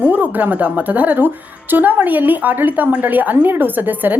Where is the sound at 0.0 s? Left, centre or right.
Right.